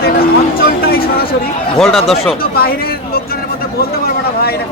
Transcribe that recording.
অঞ্চলটাই সরাসরি ভোল্টার দর্শক। কিন্তু বাইরের লোকজনের মধ্যে বলতে পারবো না ভাই এটা।